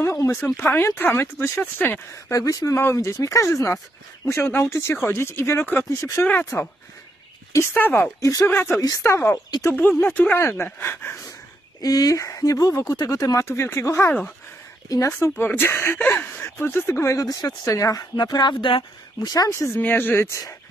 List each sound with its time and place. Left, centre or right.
0.0 s speech: left
2.3 s speech: left
2.8 s speech: left
4.4 s speech: left
5.9 s speech: left
7.7 s speech: left
8.2 s speech: left
8.5 s speech: left
11.8 s speech: left
18.1 s speech: left
19.2 s speech: left
19.5 s speech: left
19.8 s speech: left